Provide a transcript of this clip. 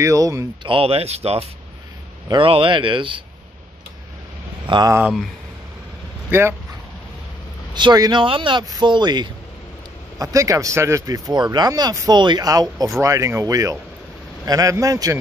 And all that stuff. There all that is. Yeah. So, you know, I'm not fully, I think I've said this before, but I'm not fully out of riding a wheel. And I've mentioned